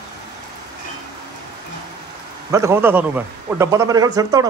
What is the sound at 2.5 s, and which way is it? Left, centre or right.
A man's voice, centre.